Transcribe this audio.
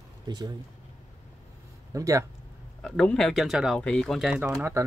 Đúng chưa? Đúng theo trên sơ đồ thì con transistor nó.